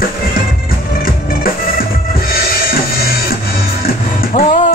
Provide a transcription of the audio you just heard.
Oh.